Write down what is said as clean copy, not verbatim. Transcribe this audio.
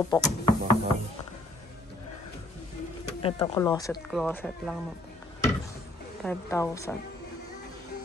Pok. Mahal. Ito, closet, closet lang, no. 5,000.